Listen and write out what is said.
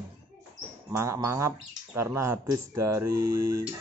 Mangap-mangap karena habis dari.